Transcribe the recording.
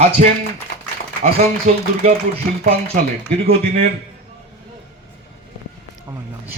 আছেন আসানসোল দুর্গাপুর শিল্পাঞ্চলের দীর্ঘদিনের।